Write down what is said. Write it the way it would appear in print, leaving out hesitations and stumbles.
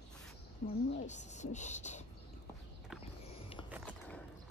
Man weiß es nicht.